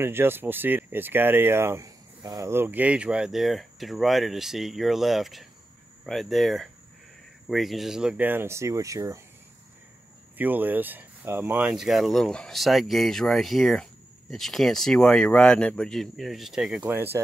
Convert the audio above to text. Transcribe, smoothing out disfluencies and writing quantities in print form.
Adjustable seat. It's got a little gauge right there to the right of the seat, your left, right there, where you can just look down and see what your fuel is. Mine's got a little sight gauge right here that you can't see while you're riding it, but you just take a glance at.